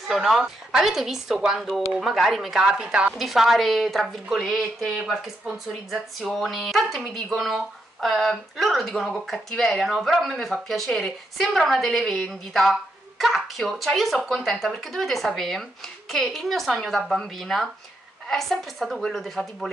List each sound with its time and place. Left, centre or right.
0.1 s speech: centre
3.2 s speech: centre